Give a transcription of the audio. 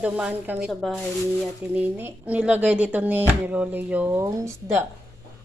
Dumaan kami sa bahay ni Ate Nini. Nilagay dito ni Rolly yung isda.